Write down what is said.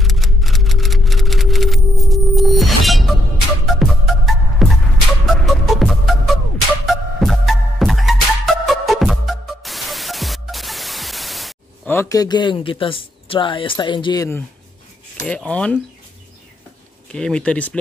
Okey geng, kita try start engine. Okey, on. Okey, meter display.